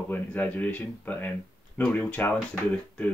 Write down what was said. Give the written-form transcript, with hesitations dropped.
An exaggeration, but no real challenge to do